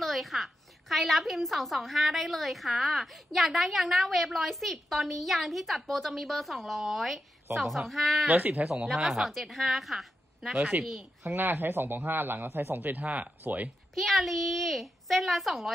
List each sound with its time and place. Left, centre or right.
0.0 s a woman's voice: centre
8.3 s speech: right
8.6 s a woman's voice: centre
11.2 s speech: right
13.9 s a woman's voice: centre